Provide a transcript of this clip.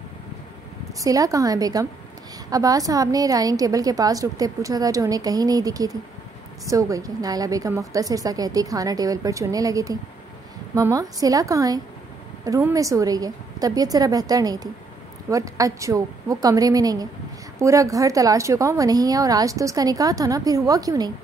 सिला कहाँ है बेगम? अब्बास साहब ने डाइनिंग टेबल के पास रुकते पूछा था, जो उन्हें कहीं नहीं दिखी थी। सो गई है, नायला बेगम मुख्तसर सा कहती खाना टेबल पर चुनने लगी थी। मम्मा, सिला कहाँ है? रूम में सो रही है, तबीयत ज़रा बेहतर नहीं थी। What a joke, वो कमरे में नहीं है। पूरा घर तलाश चुका हूँ, वो नहीं है। और आज तो उसका निकाह था ना, फिर हुआ क्यों नहीं?